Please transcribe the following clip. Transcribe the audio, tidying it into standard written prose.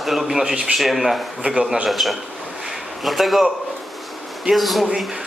Lubi nosić przyjemne, wygodne rzeczy. Dlatego Jezus mówi,